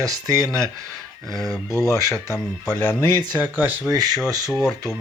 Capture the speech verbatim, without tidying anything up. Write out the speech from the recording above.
Частини. Е, Була ще там паляниця якась вищого сорту.